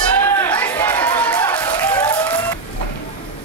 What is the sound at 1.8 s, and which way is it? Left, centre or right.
Applause, centre.